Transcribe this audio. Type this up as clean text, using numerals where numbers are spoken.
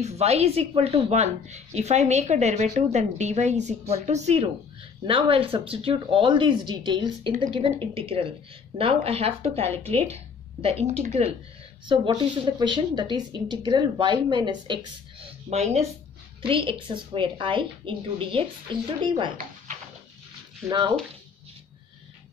If y is equal to 1, if I make a derivative, then dy is equal to 0. Now I'll substitute all these details in the given integral. Now I have to calculate the integral. So what is in the question? That is integral y minus x minus 3x square I into dx into dy. Now